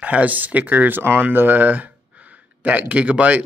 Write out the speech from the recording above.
Has stickers on that Gigabyte.